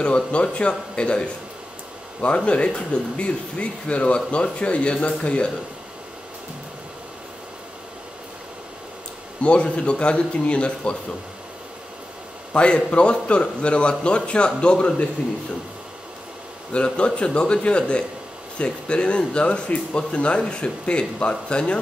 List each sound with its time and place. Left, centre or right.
0.0 s speech: left
9.4 s speech: left
12.5 s speech: left
16.7 s speech: left